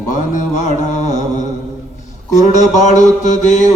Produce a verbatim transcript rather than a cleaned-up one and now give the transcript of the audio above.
बान वाढाव, कुरड बाळूत देव.